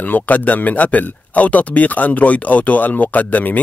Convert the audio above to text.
المقدم من أبل أو تطبيق أندرويد أوتو المقدم من.